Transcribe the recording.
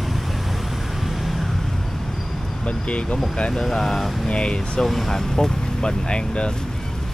Bên kia có một cái nữa là ngày xuân hạnh phúc bình an đến.